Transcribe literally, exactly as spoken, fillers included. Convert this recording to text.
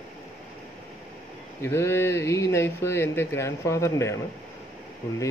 ഇത് ഈ നൈഫ് എന്റെ ഗ്രാൻഡ് ഫാദറിന്റെയാണ്. പുള്ളി.